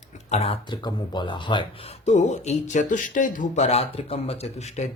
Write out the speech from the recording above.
আরাত্রিকমও বলা হয়। তো এই চতুষ্টয় ধূপ আরাত্রিকম বা চতুষ্টয়